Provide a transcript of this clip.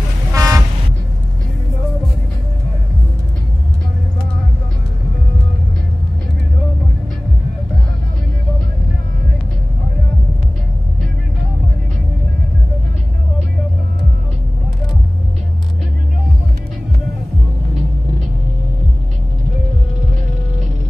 (no speech)